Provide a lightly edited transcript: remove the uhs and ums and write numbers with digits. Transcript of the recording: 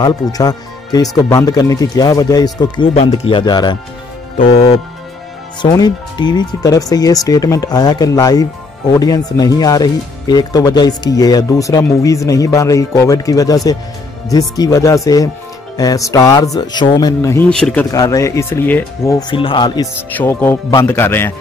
पूछा कि इसको बंद करने की क्या वजह है, इसको क्यों बंद किया जा रहा है। तो सोनी टीवी की तरफ से ये स्टेटमेंट आया कि लाइव ऑडियंस नहीं आ रही, एक तो वजह इसकी ये है, दूसरा मूवीज़ नहीं बन रही कोविड की वजह से, जिसकी वजह से स्टार्स शो में नहीं शिरकत कर रहे, इसलिए वो फ़िलहाल इस शो को बंद कर रहे हैं।